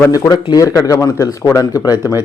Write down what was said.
ఇవన్నీ కూడా క్లియర్ కట్గా మనం తెలుసుకోవడానికి ప్రయత్నం.